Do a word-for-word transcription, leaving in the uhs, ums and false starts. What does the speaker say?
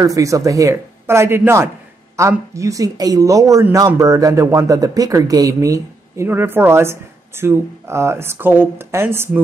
Surface of the hair, but I did not. I'm using a lower number than the one that the picker gave me in order for us to uh, sculpt and smooth.